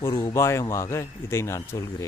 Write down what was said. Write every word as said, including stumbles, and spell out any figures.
ஒரு உபாயமாக இதை நான் சொல்கிறேன்.